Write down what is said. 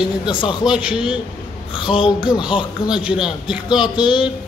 Beynində saxla ki, xalqın haqqına girən diktator.